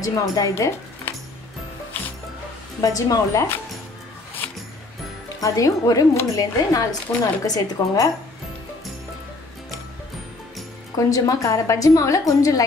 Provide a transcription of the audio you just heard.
பஜ்ஜி மாவு தான் இது. பஜ்ஜி மாவில் அதையும் ஒரு 3லேருந்து 4 ஸ்பூன் அளவுக்கு சேர்த்துக்கோங்க. கொஞ்சமாக காரம், பஜ்ஜி மாவில் கொஞ்சம்.